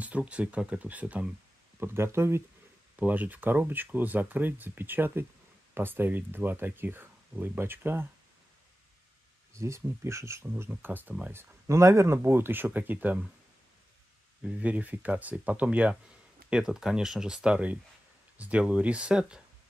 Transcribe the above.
Инструкции, как это все там подготовить, положить в коробочку, закрыть, запечатать, поставить два таких лейбочка. Здесь мне пишет, что нужно customize. Ну, наверное, будут еще какие-то верификации. Потом я этот, конечно же, старый сделаю reset.